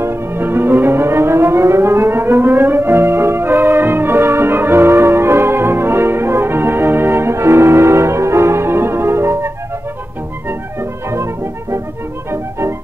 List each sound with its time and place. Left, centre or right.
0.0 s civil defense siren: right
10.8 s music: right
12.3 s music: right